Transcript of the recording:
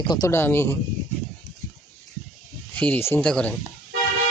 কতটা আমি ফ্রি চিন্তা করেন।